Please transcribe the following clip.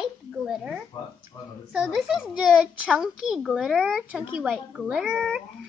Glitter. So this is the chunky glitter, chunky white glitter.